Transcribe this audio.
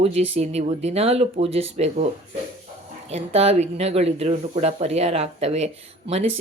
ಪೂಜಿಸಿ. ನೀವು ದಿನಾಲೂ ಪೂಜಿಸಬೇಕು. ಎಂಥ ವಿಘ್ನಗಳಿದ್ರೂ ಕೂಡ ಪರಿಹಾರ ಆಗ್ತವೆ. ಮನಸ್ಸಿಗೆ.